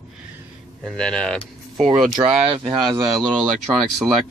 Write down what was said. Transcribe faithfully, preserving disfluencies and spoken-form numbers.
And then a four-wheel drive. It has a little electronic select.